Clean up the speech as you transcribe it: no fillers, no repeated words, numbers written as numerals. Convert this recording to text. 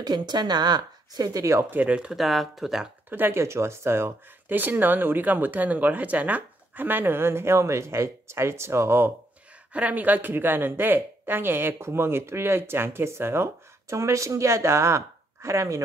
괜찮아. 새들이 어깨를 토닥토닥 토닥여 주었어요. 대신 넌 우리가 못하는 걸 하잖아. 하마는 헤엄을 잘 쳐. 하람이가 길 가는데 땅에 구멍이 뚫려 있지 않겠어요? 정말 신기하다. 하람이는.